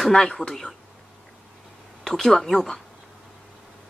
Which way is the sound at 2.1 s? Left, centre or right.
Centre.